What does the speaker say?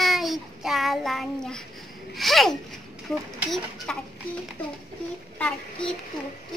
Naik jalannya. Hei, kita kitu kita kitu.